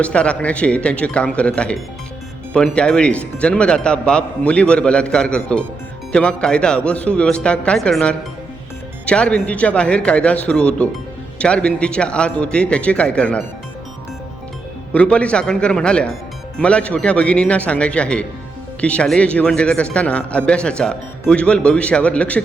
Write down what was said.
व्यवस्था राखण्याचे त्यांचे काम करत आहे. पण त्यावेळीस जन्मदाता बाप मुलीवर बलात्कार करतो तेव्हा कायदा व सुव्यवस्था काय करणार? चार भिंतीच्या बाहेर कायदा सुरू होतो, चार भिंतीच्या आत होते त्याचे काय करणार? रुपाली चाकणकर म्हणाल्या, मला छोट्या भगिनींना सांगायचे आहे की शालेय जीवन जगत असताना अभ्यासाचा उज्ज्वल भविष्यावर लक्ष.